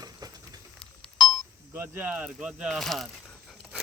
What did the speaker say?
গজার গজার।